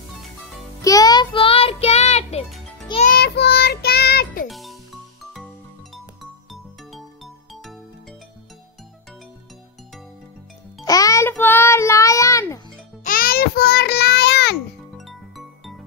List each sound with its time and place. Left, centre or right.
0.8 s music: centre
3.2 s child singing: left
4.5 s music: centre
6.5 s music: centre
10.9 s child singing: centre
13.0 s music: left
15.0 s music: centre